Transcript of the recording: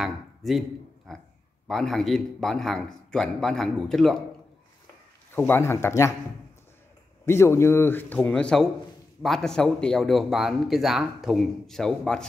Hàng zin, bán hàng zin, bán hàng chuẩn, bán hàng đủ chất lượng, không bán hàng tạp nham. Ví dụ như thùng nó xấu, bát nó xấu thì Audio bán cái giá thùng xấu bát.